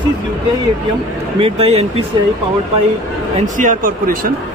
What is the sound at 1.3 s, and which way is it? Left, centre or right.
Speech, right.